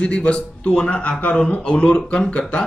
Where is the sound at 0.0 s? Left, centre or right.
Centre.